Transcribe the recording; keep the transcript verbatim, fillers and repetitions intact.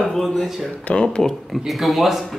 Boa, né, Thiago? Então, pô. Quer que eu mostre?